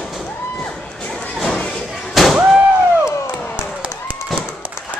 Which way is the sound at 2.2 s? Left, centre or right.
Centre.